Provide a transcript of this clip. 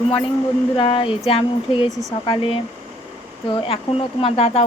Morning বন্ধুরা, এই যে আমি উঠে গেছি সকালে। তো এখনও তোমার দাদা।